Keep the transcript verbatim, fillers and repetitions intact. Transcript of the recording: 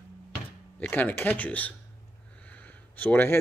It kinda catches. So what I had